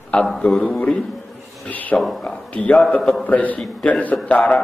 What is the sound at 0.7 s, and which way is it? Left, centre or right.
Speech, left.